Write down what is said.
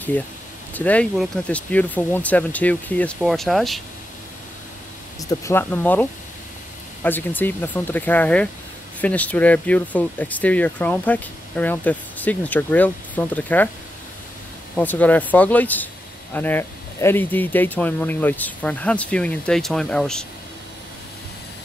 Kia. Today we're looking at this beautiful 172 Kia Sportage. This is the Platinum model. As you can see from the front of the car here, finished with our beautiful exterior chrome pack around the signature grille front of the car. Also got our fog lights and our LED daytime running lights for enhanced viewing in daytime hours.